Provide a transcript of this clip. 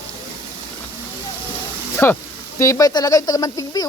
So, tibay talaga yung taga-Mantigbi.